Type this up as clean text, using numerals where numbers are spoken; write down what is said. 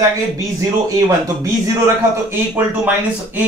आगे B0 A1, तो B0 रखा तो A equal to minus A।